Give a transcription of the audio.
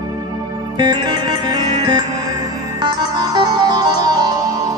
(no speech)